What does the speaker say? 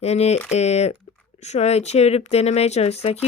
Yani şöyle çevirip denemeye çalışsak.